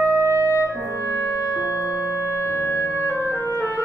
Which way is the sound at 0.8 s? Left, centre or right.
Left.